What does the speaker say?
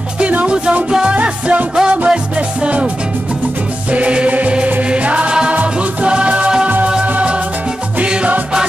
Que não usam coração como expressão. Você abusou, virou.